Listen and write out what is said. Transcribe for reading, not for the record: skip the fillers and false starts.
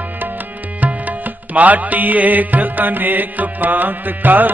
ماٹی ایک انیک بھانت کر۔